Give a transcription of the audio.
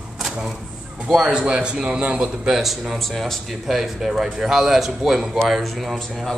Meguiar's Wax, you know, nothing but the best, you know what I'm saying? I should get paid for that right there. Holla at your boy Meguiar's, you know what I'm saying? Holla.